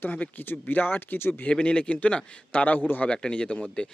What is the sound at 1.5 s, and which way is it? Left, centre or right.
Speech, left.